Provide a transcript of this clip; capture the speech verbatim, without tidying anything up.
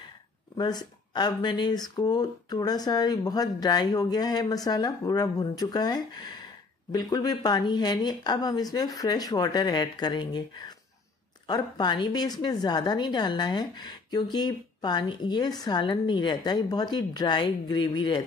बस अब मैंने इसको थोड़ा सा, बहुत ड्राई हो गया है मसाला, पूरा भुन चुका है, बिल्कुल भी पानी है नहीं। अब हम इसमें fresh water add करेंगे और पानी भी इसमें ज़्यादा नहीं डालना है क्योंकि पानी ये सालन नहीं रहता, ये बहुत ही ड्राई ग्रेवी रहती।